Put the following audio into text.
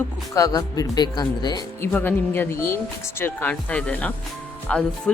Cook ಆಗಕ್ಕೆ ಬಿಡಬೇಕಂದ್ರೆ, ಇವಾಗ ನಿಮಗೆ ಅದು ಏನು ಟೆಕ್ಸ್ಚರ್ ಕಾಣ್ತಾ ಇದೆಯಲ್ಲ, ಅದು ಫುಲ್.